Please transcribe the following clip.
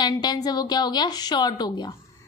Sentence है वो क्या हो गया, शॉर्ट हो गया।